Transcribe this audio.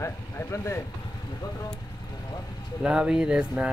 Ahí prende nosotros. La vida es nada.